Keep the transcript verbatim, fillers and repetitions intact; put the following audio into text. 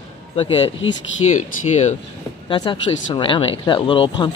Look at, he's cute too. That's actually ceramic, that little pumpkin.